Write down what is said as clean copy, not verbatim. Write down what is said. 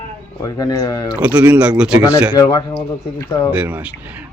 ওইখানে। কতদিন লাগলো চিকিৎসা? ওখানে 1.5 মাসের মতো চিকিৎসা। 1.5 মাস।